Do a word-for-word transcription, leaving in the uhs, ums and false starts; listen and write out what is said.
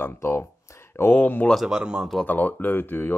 Tuotantoa. Oo, mulla se varmaan tuolta löytyy.